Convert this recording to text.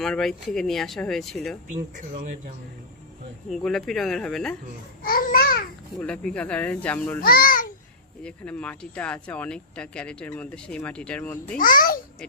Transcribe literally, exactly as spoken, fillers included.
আমার বাড়ির থেকে নিয়ে আসা হয়েছিল। পিঙ্ক রঙের জামরুল হয়। গোলাপি রঙের হবে না? গোলাপি কালারের জামরুল হবে। এই যেখানে মাটিটা আছে অনেকটা ক্যারেটের মধ্যে, সেই মাটিটার মধ্যেই।